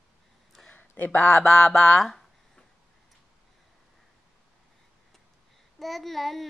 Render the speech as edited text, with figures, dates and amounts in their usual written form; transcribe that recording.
They ba ba ba.